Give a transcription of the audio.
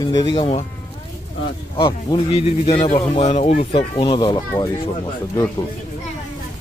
Dedik ama. Al bunu giydir bir tane bakın ayağına, olursa ona da alak bari hiç olmazsa 4 olsun.